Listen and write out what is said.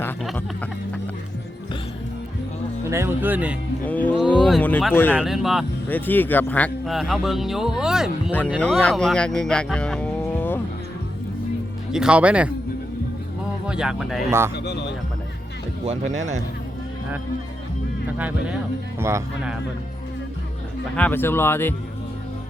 เป็นไงเมื่อคืนนี่ โอ้หมุน มัน ปุ้ย ขนาดเล่นบ่ เวทีเกือบหัก เออเขาเบิ่งอยู่โอ้ยม่วนแท้ งึกงัก เนาะ งึกงักงึกงักโอ้กินข้าวไปเนี่ย บ่อยากปานใด บ่ บ่อยากปานใด ไปกวนเพิ่นแน่น่ะ ฮะทักทายเพิ่นแล้ว บ่ หัวหน้าเพิ่นไปหาไปเสริมรอดิ